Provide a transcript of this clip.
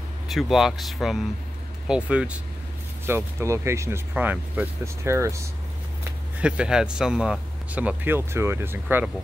2 blocks from Whole Foods, so the location is prime. But this terrace, if it had some appeal to it, is incredible.